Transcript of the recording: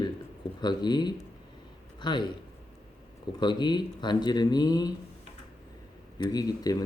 곱하기 파이 곱하기 반지름이 6이기 때문에.